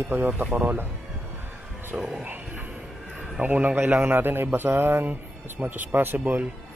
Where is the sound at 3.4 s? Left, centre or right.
Right.